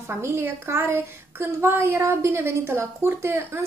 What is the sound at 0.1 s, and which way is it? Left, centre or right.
A woman's voice, right.